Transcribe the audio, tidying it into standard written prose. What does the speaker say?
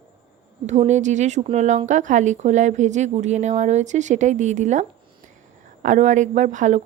ধনে জিরে শুকনো লঙ্কা খালি খোলায় ভেজে গুঁড়িয়ে নেওয়া রয়েছে, সেটাই দিয়ে দিলাম। আরও আরেকবার ভালো।